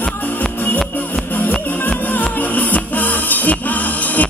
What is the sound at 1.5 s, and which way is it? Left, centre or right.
Music, left.